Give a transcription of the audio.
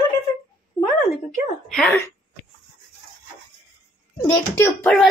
कैसे मार डालेगा क्या? हाँ, देखते ऊपर वाला।